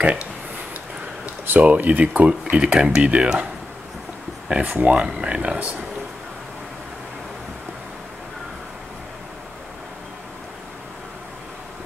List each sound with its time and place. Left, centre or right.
1.6 s speech: right
4.5 s speech: right